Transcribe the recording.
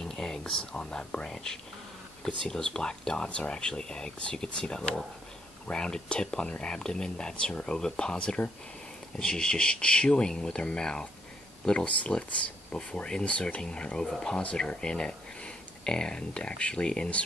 Eggs on that branch. You could see those black dots are actually eggs. You could see that little rounded tip on her abdomen, that's her ovipositor. And she's just chewing with her mouth little slits before inserting her ovipositor in it and actually